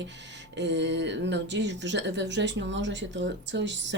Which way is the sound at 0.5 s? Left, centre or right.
Right.